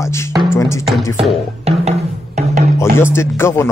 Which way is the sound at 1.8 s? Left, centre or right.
Right.